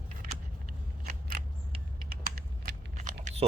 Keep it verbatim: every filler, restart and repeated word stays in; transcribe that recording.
So.